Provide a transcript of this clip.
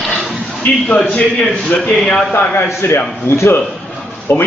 一个铅电池的电压大概是2伏特。我们。